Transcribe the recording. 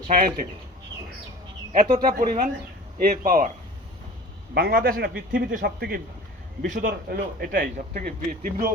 সায়ান থেকে। এতটা পরিমাণ এর পাওয়ার। বাংলাদেশে না, পৃথিবীতে সব থেকে বিষধর হলো এটাই, সব থেকে তীব্র।